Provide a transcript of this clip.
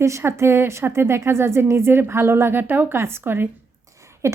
সাথে সাথে দেখা যায় যে নিজের ভালো লাগাটাও কাজ করে। এটা।